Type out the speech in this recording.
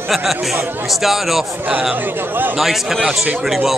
We started off nice, kept our shape really well.